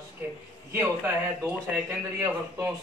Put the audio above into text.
के। ये होता है दो सकेंद्रीय वृत्तों।